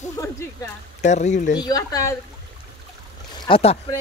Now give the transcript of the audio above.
Chica. Terrible. Y yo hasta